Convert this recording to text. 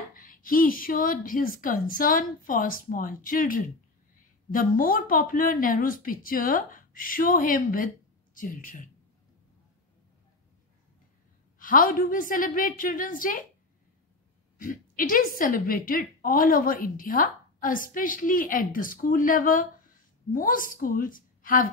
He showed his concern for small children. The more popular Nehru's picture show him with children. How do we celebrate Children's Day? It is celebrated all over India, especially at the school level. Most schools have